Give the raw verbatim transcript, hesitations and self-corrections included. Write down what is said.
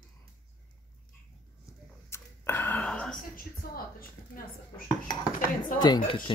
Возьми чуть салата, что тут мясо кушаешь. Карин, салат Thank you.